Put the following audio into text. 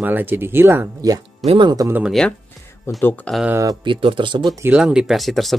Malah jadi hilang. Ya, memang teman-teman ya, untuk fitur tersebut hilang di versi tersebut.